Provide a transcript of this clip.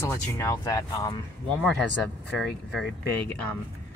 To let you know that Walmart has a very, very big